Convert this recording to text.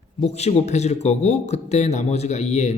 몫이 곱해질 거고 그때 나머지가 2의.